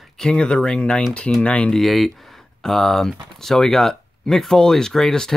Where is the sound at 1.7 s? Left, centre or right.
Centre.